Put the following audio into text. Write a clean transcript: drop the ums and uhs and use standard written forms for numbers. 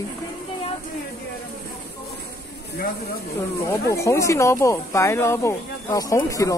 萝卜，红心萝卜，白萝卜，红皮萝。